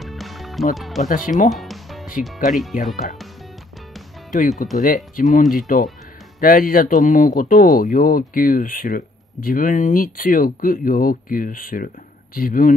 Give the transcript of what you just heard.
私もしっかりやるから。ということで、自問自答。大事だと思うことを要求する。自分に強く要求する。自分